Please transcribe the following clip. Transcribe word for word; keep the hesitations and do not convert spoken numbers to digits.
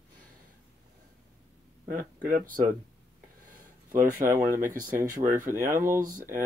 Yeah, good episode. Fluttershy wanted to make a sanctuary for the animals, and